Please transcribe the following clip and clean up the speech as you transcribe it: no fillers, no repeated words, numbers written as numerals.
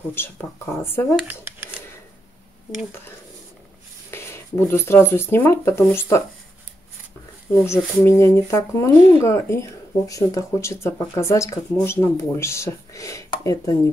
Лучше показывать. Вот. Буду сразу снимать, потому что ножек у меня не так много, и, в общем-то, хочется показать как можно больше. Это не